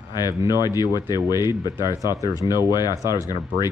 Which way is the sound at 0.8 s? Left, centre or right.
Left.